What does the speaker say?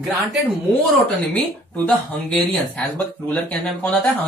Granted more autonomy to the Hungarians. Habsburg ruler के अंदर कौन आता है?